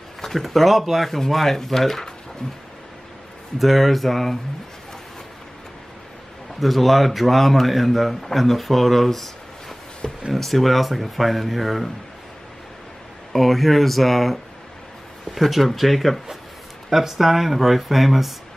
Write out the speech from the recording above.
They're all black and white, but there's a lot of drama in the photos. And let's see what else I can find in here. Oh, here's a picture of Jacob Epstein, a very famous